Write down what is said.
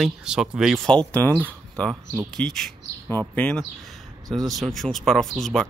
Só que veio faltando, tá? No kit, é uma pena. Sensação tinha uns parafusos bacanas.